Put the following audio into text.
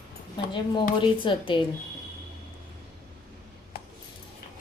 म्हणजे मोहरीचं तेल.